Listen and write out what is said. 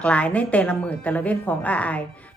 หลายในแต่ละมื้อแต่ละเว็นของอาอาย